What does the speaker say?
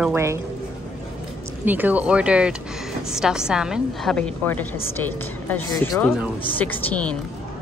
Away. Nico ordered stuffed salmon. Hubby ordered his steak as usual. 16 ounce. 16.